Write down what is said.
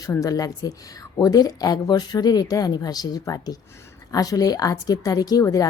সুন্দর লাগছে। ওদের এক বছরের এটা অ্যানিভার্সারি পার্টি। আসলে আজকের তারিখে ওদের।